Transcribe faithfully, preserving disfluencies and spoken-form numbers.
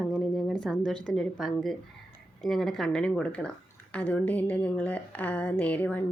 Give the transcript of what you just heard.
അങ്ങനെ ഞങ്ങളുടെ സന്തോഷത്തിന്റെ ഒരു പങ്ക് ഞങ്ങളുടെ കണ്ണനും കൊടുക്കണം. അതുകൊണ്ട് തന്നെ ഞങ്ങൾ നേരെ വണ്ടി.